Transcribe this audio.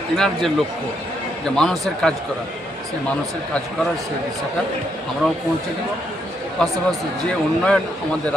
তেনার যে লক্ষ্য যে মানুষের কাজ করা, সেই মানুষের কাজ করার সেই দিশাটা আমরাও পৌঁছে দেব। পাশাপাশি যে উন্নয়ন আমাদের।